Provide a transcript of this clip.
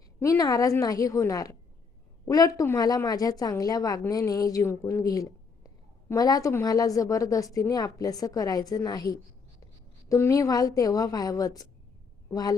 मी नाराज नाही होणार. उलट तुम्हाला माझ्या चांगल्या वागण्याने जिंकून घेईल. मला तुम्हाला जबरदस्तीने आपलंसं करायचं नाही. तुम्ही व्हाल तेव्हा व्हालच.